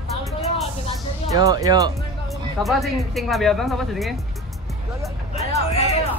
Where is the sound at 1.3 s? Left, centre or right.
Centre.